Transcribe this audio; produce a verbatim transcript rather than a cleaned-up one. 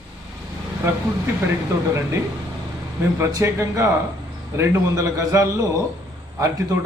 ప్రకృతి పెరటి తోటలండి. మేము ప్రత్యేకంగా రెండు వందల గజాల్లో అరటి తోట.